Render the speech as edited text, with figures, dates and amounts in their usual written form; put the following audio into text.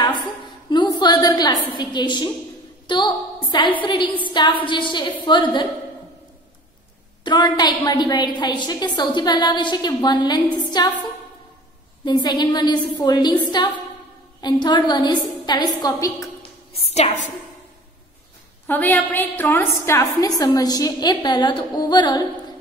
સ્ટાફનું further classification. તો self reading staff જે છે એ ફર્ધર ત્રણ ટાઈપમાં ડિવાઈડ થાય છે, કે સૌથી પહેલા આવે છે કે one length staff, then second one is folding staff and third one is telescopic staff. હવે આપણે ત્રણ સ્ટાફને સમજીએ એ પહેલા તો ઓવરઓલ.